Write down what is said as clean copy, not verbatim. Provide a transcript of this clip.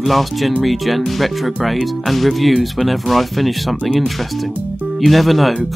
Last Gen Regen, Retrograde, and reviews whenever I finish something interesting. You never know,